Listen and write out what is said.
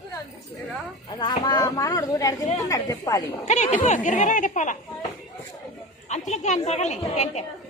మా మనోడు చూడాడు, చెప్తున్నాడు, చెప్పాలి. కానీ తిప్పు, గిరగిరగా తిప్పాలా, అంచులకు కానీ తగలి అంటే.